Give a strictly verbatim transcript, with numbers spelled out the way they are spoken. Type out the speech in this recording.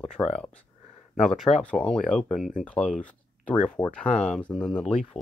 The traps. Now the traps will only open and close three or four times, and then the leaf will